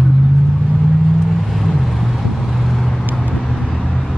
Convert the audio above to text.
(no speech)